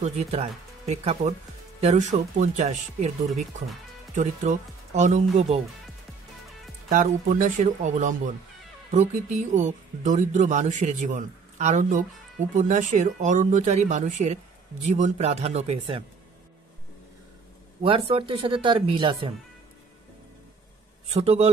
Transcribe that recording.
সত্যজিৎ রায়। প্রেক্ষাপট 1350 এর দুর্ভিক্ষ। চরিত্র অনঙ্গ বউ। তার উপন্যাসের অবলম্বন প্রকৃতি ও দরিদ্র মানুষের জীবন। আরণ্যক উপন্যাসের অরণ্যচারী মানুষের জীবন প্রাধান্য পেয়েছে। ওয়ার্ডসওয়ার্থের সাথে তার মিল আছে। ছোট।